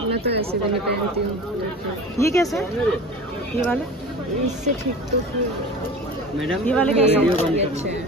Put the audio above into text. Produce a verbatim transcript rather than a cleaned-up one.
मैं तो ऐसे भी नहीं पहनती हूँ। ये कैसे है? ये वाले? इससे ठीक तो फिर मैडम ये वाले कैसे हैं? ये अच्छे हैं।